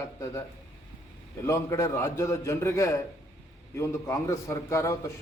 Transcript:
ಆಗ್ತಾ ಇದೆ. ಎಲ್ಲೋ ಒಂದು ಕಡೆ ರಾಜ್ಯದ ಜನರಿಗೆ ಈ ಒಂದು ಕಾಂಗ್ರೆಸ್ ಸರ್ಕಾರ.